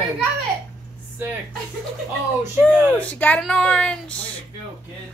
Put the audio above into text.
Grab it. 6. Oh, she got it. She got an orange. Way to go, kid.